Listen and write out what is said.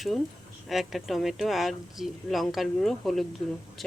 রসুন আর একটা টমেটো আর লঙ্কার গুঁড়ো, হলুদ গুঁড়ো।